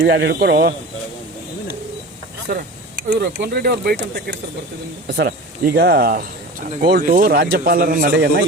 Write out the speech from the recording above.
ನೀವು ಯಾರು ಹಿಡ್ಕೊರೋ? ಸರ್, ಇವರು ಕೋನರೆಡ್ಡಿ ಅವ್ರ ಬೈಟ್ ಅಂತ ಕೇಳಿ ಸರ್, ಬರ್ತಿದ್ದೀನಿ. ಸರ್, ಈಗ ಕೋರ್ಟು ರಾಜ್ಯಪಾಲರ ನಡೆಯನ್ನು.